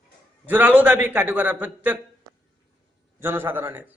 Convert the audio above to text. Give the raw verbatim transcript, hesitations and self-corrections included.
জোরালো দাবি কাটিগড়ার প্রত্যেক জনসাধারণের।